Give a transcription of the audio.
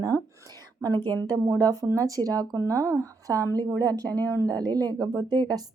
మనకి ఎంత mood of ఉన్నా, చిరాకున్నా ఫ్యామిలీ కూడా అట్లనే ఉండాలి, లేకపోతే కష్టం.